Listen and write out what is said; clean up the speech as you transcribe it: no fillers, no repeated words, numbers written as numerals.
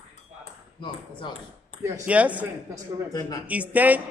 No, it's out. Yes. Yes. 10, that's correct. 10-9. It's 10.